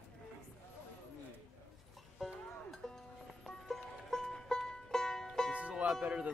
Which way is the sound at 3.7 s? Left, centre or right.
Centre.